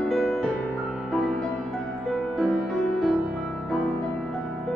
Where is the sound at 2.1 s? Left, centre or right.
Centre.